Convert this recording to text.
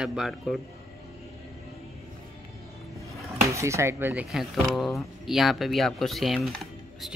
Barcode. दूसरी side पर देखें तो यहाँ पे भी आपको सेम।